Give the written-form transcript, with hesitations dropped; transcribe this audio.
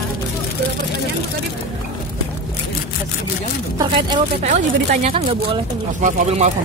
Terkait RUPTL juga ditanyakan nggak, Bu, oleh penyidik? Mas, mobil maaf.